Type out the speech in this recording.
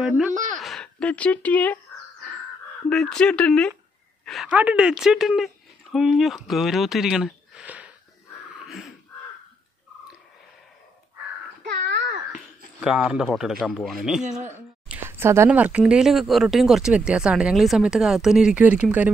ഡച്ചിട്ടിയെ ഡച്ചിട്ടുണ്ട്, അത് ഡച്ചിട്ടുണ്ട്. അയ്യോ ഗൗരവത്തിരിക്കണേ. കാറിന്റെ ഫോട്ടോ എടുക്കാൻ പോവാണ് ഇനി. സാധാരണ വർക്കിംഗ് ഡേയിൽ റൊട്ടീൻ കുറച്ച് വ്യത്യാസമാണ്. ഞങ്ങൾ ഈ സമയത്ത് അകത്ത് തന്നെ ഇരിക്കുമായിരിക്കും. കാര്യം.